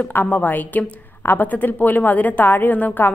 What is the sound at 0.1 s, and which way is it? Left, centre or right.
A woman's voice, left.